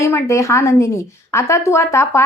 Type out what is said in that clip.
म्हणते, हा नंदिनी, आता तू आता.